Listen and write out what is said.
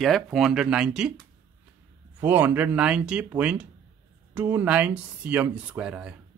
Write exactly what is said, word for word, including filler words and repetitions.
आयो four hundred ninety four hundred ninety point two nine cm square आयो।